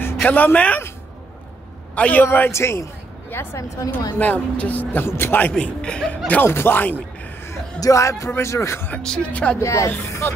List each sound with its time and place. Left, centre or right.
0.2 s speech: left
2.0 s a man's voice: centre
2.2 s speech: left
4.2 s speech: centre
5.5 s speech: centre
6.2 s speech: left
7.8 s speech: left
8.9 s speech: centre
9.6 s speech: left